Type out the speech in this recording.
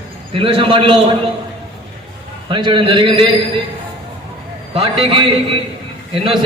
తెలుగుదేశం పార్టీలో పనిచేయడం జరిగింది. పార్టీకి ఎన్నో.